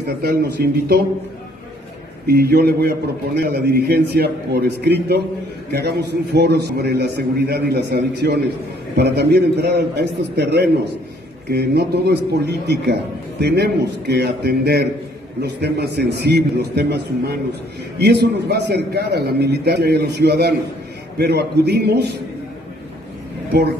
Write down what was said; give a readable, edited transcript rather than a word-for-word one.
Estatal nos invitó y yo le voy a proponer a la dirigencia por escrito que hagamos un foro sobre la seguridad y las adicciones para también entrar a estos terrenos, que no todo es política, tenemos que atender los temas sensibles, los temas humanos, y eso nos va a acercar a la militancia y a los ciudadanos. Pero acudimos por